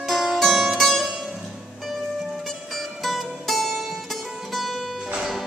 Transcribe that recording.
(no speech)